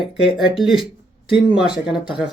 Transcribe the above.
At least 3 মাস এখানে থাকা।